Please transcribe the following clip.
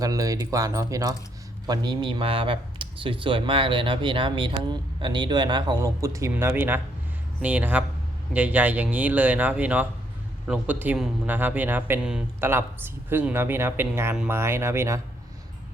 กันเลยดีกว่าเนาะพี่เนาะวันนี้มีมาแบบสวยๆมากเลยนะพี่นะมีทั้งอันนี้ด้วยนะของหลวงปู่ทิมนะพี่นะ นี่นะครับ ใหญ่ ๆ อย่างนี้เลยนะพี่เนาะ หลวงปู่ทิมนะครับพี่นะเป็นตลับสีผึ้งนะพี่นะเป็นงานไม้นะพี่นะ